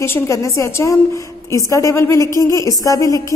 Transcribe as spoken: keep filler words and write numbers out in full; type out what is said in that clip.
करने से अच्छा है हम इसका टेबल भी लिखेंगे, इसका भी लिखेंगे।